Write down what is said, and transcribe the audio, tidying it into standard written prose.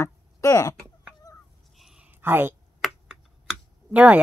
って、はい。では。